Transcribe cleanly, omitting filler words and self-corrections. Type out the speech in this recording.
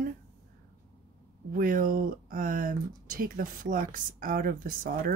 Will take the flux out of the solder.